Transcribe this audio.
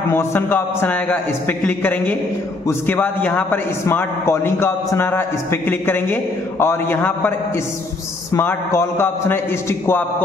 Motion का option आएगा, इस पर क्लिक करेंगे। उसके बाद यहाँ पर स्मार्ट कॉलिंग का ऑप्शन आ रहा है, इस पर क्लिक करेंगे और यहाँ पर स्मार्ट कॉल का ऑप्शन है, इस टिक को आपको।